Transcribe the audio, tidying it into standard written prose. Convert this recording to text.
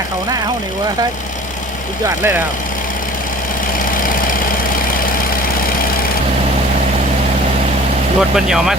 เขาหน้าเฮานี่เว้ย สุดยอดเลยนะครับ รถเพิ่นเอามา